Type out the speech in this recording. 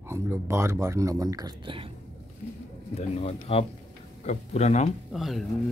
हम लोग बार बार नमन करते हैं। धन्यवाद। आपका पूरा नाम?